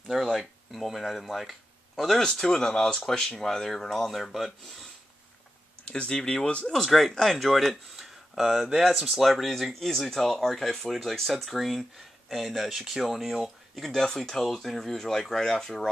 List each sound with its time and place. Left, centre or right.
0.1 s speech: centre
2.2 s speech: centre
5.9 s speech: centre
6.7 s speech: centre